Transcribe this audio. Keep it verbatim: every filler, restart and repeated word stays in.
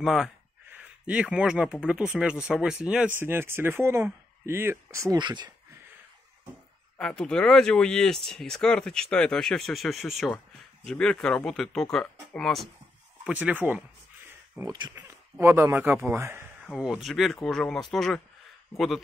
Одна. Их можно по Bluetooth между собой соединять, соединять к телефону и слушать. А тут и радио есть, и с карты читает, вообще все-все-все-все. J B L работает только у нас по телефону. Вот, что тут вода накапала. Вот, J B L уже у нас тоже года.